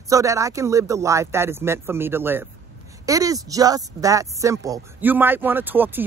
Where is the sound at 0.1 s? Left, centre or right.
Centre.